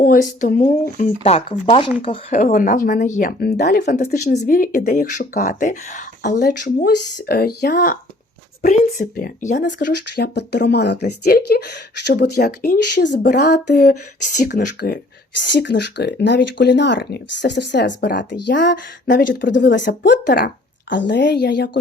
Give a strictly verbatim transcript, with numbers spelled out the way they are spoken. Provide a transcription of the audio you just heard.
Ось тому так, в бажанках вона в мене є. Далі фантастичні звірі і де їх шукати. Але чомусь я, в принципі, я не скажу, що я поттероман от настільки, щоб от як інші збирати всі книжки, всі книжки, навіть кулінарні, все-все-все збирати. Я навіть от продивилася Поттера, але я якось